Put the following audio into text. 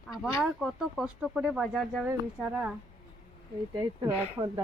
আবার কত কষ্ট করে বাজার যাবে বেচারা। এইটাই তো এখন।